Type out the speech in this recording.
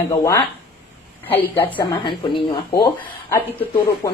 Ginagawa. Halika at samahan po ninyo ako at ituturo po.